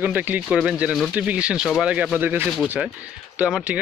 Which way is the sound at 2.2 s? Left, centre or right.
Right.